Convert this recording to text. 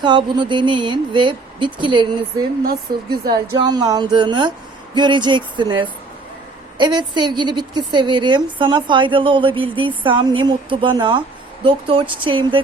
Bunu deneyin ve bitkilerinizin nasıl güzel canlandığını göreceksiniz. Evet sevgili bitki severim, sana faydalı olabildiysem ne mutlu bana. Doktor Çiçeğim'de.